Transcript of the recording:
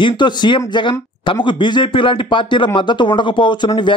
దీంతో సీఎం జగన్ తమకు బీజేపీ లాంటి పార్టీల మద్దతు ఉండకపోవచ్చునని.